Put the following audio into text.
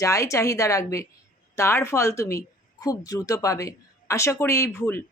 যাই চাহিদা রাখবে তার ফল তুমি খুব দ্রুত পাবে। আশা করি এই ভুল।